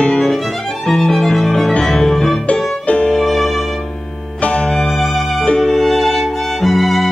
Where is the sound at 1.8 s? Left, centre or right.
Centre.